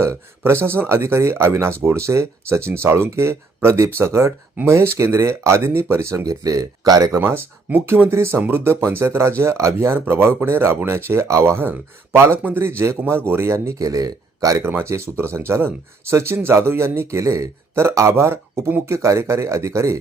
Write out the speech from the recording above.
प्रशासन अधिकारी अविनाश गोडसे, सचिन साळुंके, प्रदीप सकट, महेश केंद्रे आदींनी परिश्रम घेतले. कार्यक्रमास मुख्यमंत्री समृद्ध पंचायत राज्य अभियान प्रभावीपणे राबवण्याचे आवाहन पालकमंत्री जयकुमार गोरे यांनी केले. कार्यक्रमाचे सूत्रसंचालन सचिन जाधव यांनी केले, तर आभार उपमुख्य कार्यकारी अधिकारी.